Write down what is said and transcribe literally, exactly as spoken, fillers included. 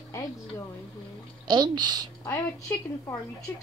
Eggs going here. Eggs? I have a chicken farm. You chicks.